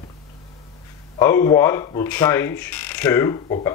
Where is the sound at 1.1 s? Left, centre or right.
Centre.